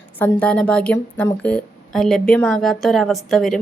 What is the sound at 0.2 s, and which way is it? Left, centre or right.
A woman's voice, centre.